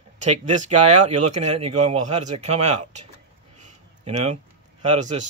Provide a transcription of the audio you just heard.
Take this guy out, you're looking at it and you're going, well, how does it come out? You know, how does this